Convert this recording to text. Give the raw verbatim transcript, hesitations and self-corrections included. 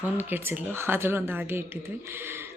Phone ಕೆಡ್ಸಿದ್ಲು, ಅದರಲ್ಲೊಂದು ಹಾಗೆ ಇಟ್ಟಿದ್ವಿ.